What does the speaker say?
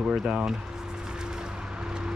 We're down.